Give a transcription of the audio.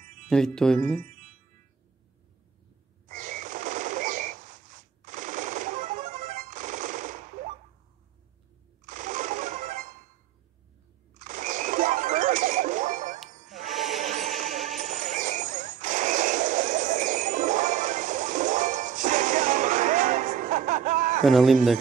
Nereye gitti o ibne? Ben alayım da.